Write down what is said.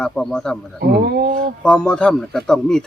พ่อหมอธรรมว่าซั่น โอ้ พ่อหมอธรรมน่ะก็ต้องมี